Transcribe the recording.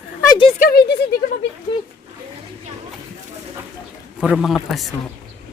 Ay, Diyos kami, hindi ko mabitbit. Puro mga paso.